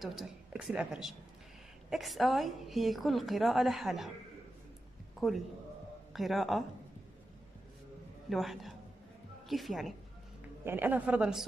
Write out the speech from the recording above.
Total، X ال average. X i هي كل قراءة لحالها، كل قراءة لوحدها. كيف يعني؟ يعني أنا فرضا.